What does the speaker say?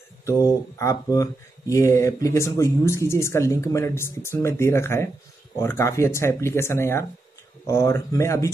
तो आप ये एप्लीकेशन को यूज़ कीजिए, इसका लिंक मैंने डिस्क्रिप्शन में दे रखा है और काफ़ी अच्छा एप्लीकेशन है यार। और मैं अभी।